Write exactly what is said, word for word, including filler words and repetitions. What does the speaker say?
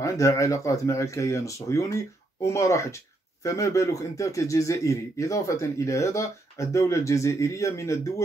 عندها علاقات مع الكيان الصهيوني وما راحتش، فما بالك أنت كجزائري. إضافة إلى هذا، الدولة الجزائرية من الدول.